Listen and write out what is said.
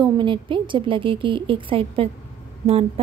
2 minute पे जब लगे कि एक साइड पर नान।